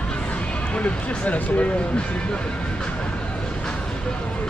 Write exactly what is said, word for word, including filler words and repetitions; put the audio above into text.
Moi, le pire, c'est la.